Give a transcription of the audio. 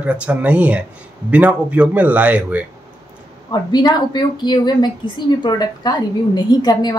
अच्छा नहीं है बिना उपयोग में लाए हुए। और बिना उपयोग किए हुए मैं किसी भी प्रोडक्ट का रिव्यू नहीं करने।